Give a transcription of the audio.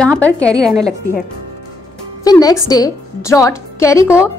जहाँ पर कैरी रहने लगती है। फिर next day drought carry को